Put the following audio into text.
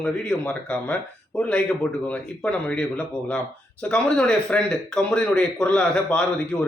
Video மறக்காமல் ஒரு லைக்கை போட்டுக்கோங்க. இப்போ நம்ம வீடியோக்குள்ளே போகலாம். ஸோ கமருதீனுடைய ஃப்ரெண்டு, கமருதீனுடைய குரலாக பார்வதிக்கு ஒரு